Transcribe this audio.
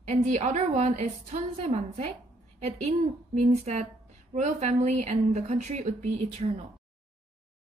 And the other one is 천세만세. It means that royal family and the country would be eternal.